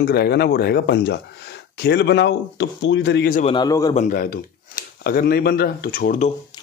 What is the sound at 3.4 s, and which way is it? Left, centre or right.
Speech, centre.